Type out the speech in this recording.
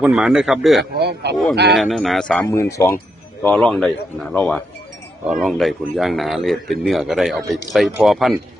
คนหมานเด้อครับเด้อ โอ้ย แม่นะหนา 32,000 ต่อรองได้นะ เราว่า ต่อรองได้ ผลย่างหนาเลย เป็นเนื้อก็ได้ เอาไปใส่พ่อพันธุ์